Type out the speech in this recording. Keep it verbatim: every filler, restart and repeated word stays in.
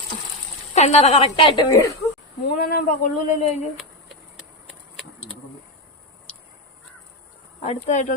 കണ്ണറ കറക്റ്റായിട്ട് വീണു. മൂന്നെണ്ണം കൊള്ളൂലല്ലോ അതില്. അടുത്തായിട്ടുള്ള.